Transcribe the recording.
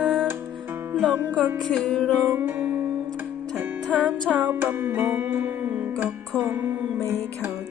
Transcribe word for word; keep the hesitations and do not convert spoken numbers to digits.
ก หลงก็คือหลง ถ้าถามชาวประมง ก็คงไม่เข้า